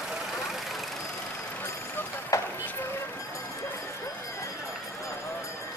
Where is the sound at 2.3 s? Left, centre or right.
Left.